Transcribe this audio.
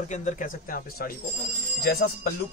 के अंदर कह सकते हैं आप इस साड़ी को। जैसा पल्लू।